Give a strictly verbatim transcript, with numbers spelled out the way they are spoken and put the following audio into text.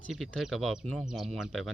ชีวิตเธอก็เว้านัวหัวม่วนไป